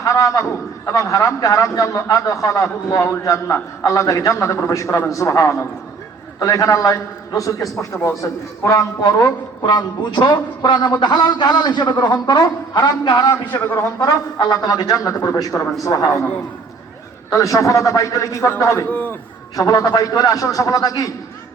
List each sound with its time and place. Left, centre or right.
0.0 s a man's voice: left
13.7 s a man's voice: left
17.3 s a man's voice: left
18.9 s a man's voice: left
19.5 s a man's voice: left